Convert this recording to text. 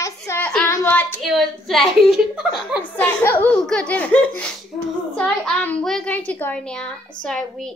So Too much it was playing. So oh god damn it. So we're going to go now. So we.